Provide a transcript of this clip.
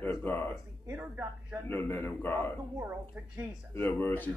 Of God. It's the introduction the Lamb of God. Of the world to Jesus. The world to